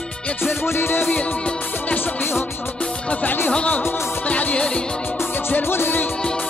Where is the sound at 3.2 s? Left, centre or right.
Left.